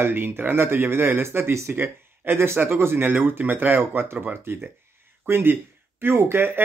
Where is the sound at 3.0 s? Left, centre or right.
Right.